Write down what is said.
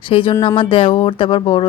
সেই জন্য আমার দেওর, তারপর বড়।